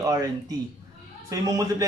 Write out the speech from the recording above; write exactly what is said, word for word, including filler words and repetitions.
R and T. So, imumultiply.